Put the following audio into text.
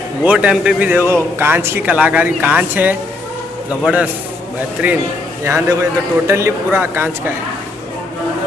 वो टाइम पे भी देखो कांच की कलाकारी, कांच है ज़बरदस्त बेहतरीन। यहाँ देखो ये तो टोटली पूरा कांच का है।